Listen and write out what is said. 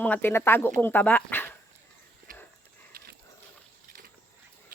Mga tinatago kong taba.